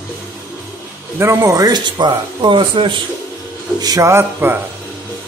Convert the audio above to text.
Ainda não morreste, pá. Poças. Chato, pá.